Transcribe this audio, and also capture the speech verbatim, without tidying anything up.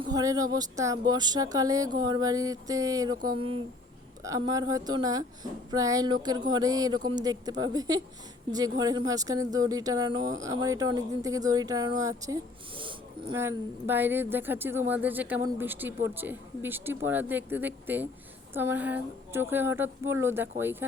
ঘরের অবস্থা বর্ষাকালে ঘর বাড়িতে এরকম, আমার হয়তো না, প্রায় লোকের ঘরেই এরকম দেখতে পাবে যে ঘরের মাঝখানে দড়ি টানানো। আমার এটা অনেক দিন থেকে দড়ি টানানো আছে। আর বাইরে দেখাচ্ছি তোমাদের যে কেমন বৃষ্টি পড়ছে। বৃষ্টি পড়া দেখতে দেখতে তো আমার চোখে হঠাৎ পড়লো, দেখো এইখানে।